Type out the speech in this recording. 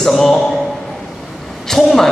什么？充满。